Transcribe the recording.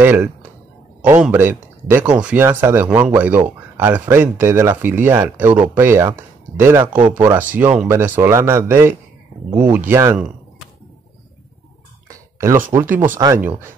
El hombre de confianza de Juan Guaidó al frente de la filial europea de la Corporación Venezolana de Guyana. En los últimos años,